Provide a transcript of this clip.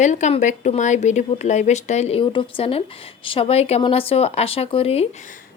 Welcome back to my BD food lifestyle YouTube channel. সবাই কেমন আছো? আশা করি।